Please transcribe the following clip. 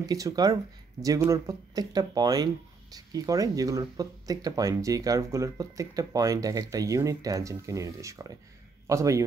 কিছু কার্ভ যেগুলোর প্রত্যেকটা পয়েন্ট কি করে, যেগুলোর প্রত্যেকটা পয়েন্ট, যেই কার্ভগুলোর প্রত্যেকটা পয়েন্ট এক একটা ইউনিট ট্যানজেন্টকে নির্দেশ করে অথবা।